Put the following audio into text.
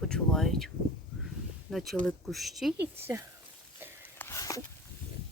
Почувають. Почали кущитися.